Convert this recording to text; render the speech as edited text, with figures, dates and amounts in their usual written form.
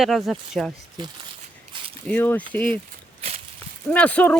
Запчасті. І ось і м'ясоруб.